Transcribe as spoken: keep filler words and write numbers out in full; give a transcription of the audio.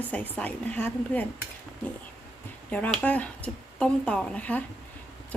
ใสๆนะคะเพื่อนๆ นี่ เดี๋ยวเราก็จะต้มต่อนะคะ